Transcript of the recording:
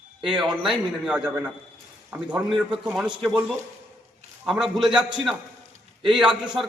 এ অন্যায় মেনে নেওয়া যাবে না। আমি ধর্মনিরপেক্ষ মানুষকে বলবো, আমরা ভুলে যাচ্ছি না। এই রাজ্য সরকার।